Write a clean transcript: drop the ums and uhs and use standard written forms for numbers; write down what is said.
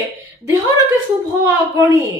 ଦେହ ରଖେ ଶୁଭ ଗଣି।